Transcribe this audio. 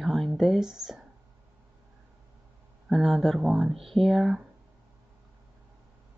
Behind this, another one here.